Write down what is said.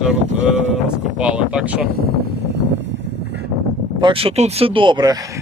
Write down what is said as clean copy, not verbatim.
Розкопали. Так що тут все добре.